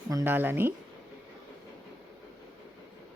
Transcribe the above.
ఉండాలని.